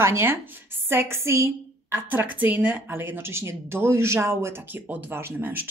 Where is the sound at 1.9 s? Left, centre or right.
Right.